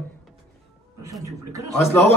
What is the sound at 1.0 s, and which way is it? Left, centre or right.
Speech, centre.